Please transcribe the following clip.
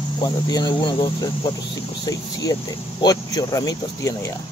Cuando tiene 1, 2, 3, 4, 5, 6, 7, 8 ramitas tiene ya.